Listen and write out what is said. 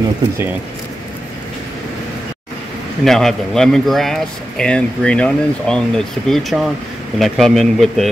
Cuisine. We now have the lemongrass and green onions on the Cebuchon. Then I come in with the